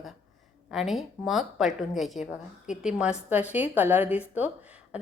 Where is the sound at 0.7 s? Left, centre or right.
Centre.